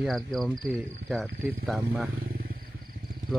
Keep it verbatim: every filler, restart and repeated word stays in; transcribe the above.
ญาติโยมที่จะติดตามมา